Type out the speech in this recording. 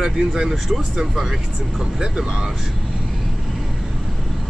Den seine Stoßdämpfer rechts sind komplett im Arsch.